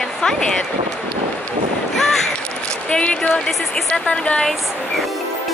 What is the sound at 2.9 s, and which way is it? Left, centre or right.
Speech, centre.